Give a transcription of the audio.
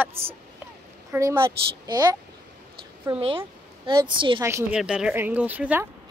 That's pretty much it for me. Let's see if I can get a better angle for that.